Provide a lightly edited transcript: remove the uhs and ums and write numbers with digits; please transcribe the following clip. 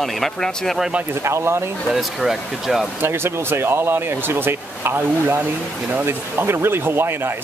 Am I pronouncing that right, Mike? Is it Aulani? That is correct. Good job. I hear some people say Aulani. I hear some people say Aulani. You know, I'm going to really Hawaiianize.